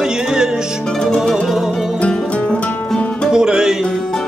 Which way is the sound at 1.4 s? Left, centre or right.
Centre.